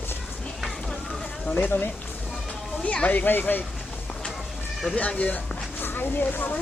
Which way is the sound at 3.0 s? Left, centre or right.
Left.